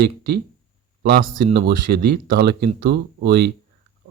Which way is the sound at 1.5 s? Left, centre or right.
Right.